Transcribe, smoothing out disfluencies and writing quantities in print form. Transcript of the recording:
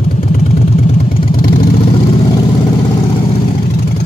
(no speech)